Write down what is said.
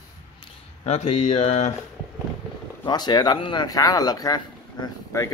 Đó thì nó sẽ đánh khá là lực ha. Đây.